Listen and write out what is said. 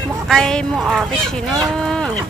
Mua cây mua ở cái gì nữa.